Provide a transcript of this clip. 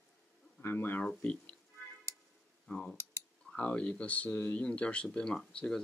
MLB，然后还有一个是硬件识别码，这个。